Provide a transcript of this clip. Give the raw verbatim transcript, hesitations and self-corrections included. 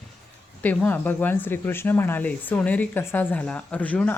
तेव्हा भगवान श्रीकृष्ण म्हणाले, सोनेरी कसा झाला? अर्जुन.